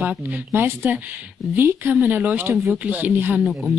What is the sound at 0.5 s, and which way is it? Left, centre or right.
A man's voice, right.